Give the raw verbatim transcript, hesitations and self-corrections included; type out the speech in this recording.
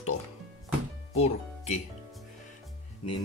Purkki. Niin.